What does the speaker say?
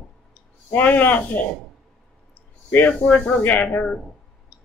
One nothing. Be quick or get hurt.